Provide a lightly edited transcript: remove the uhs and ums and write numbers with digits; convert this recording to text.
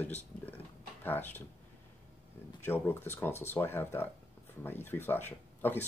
I just patched and jailbroke this console, so I have that from my E3 flasher. Okay,